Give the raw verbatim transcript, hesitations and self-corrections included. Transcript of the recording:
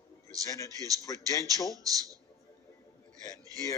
Presented his credentials, and here.